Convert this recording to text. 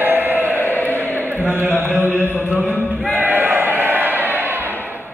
Can I get a hell yeah for Druggan?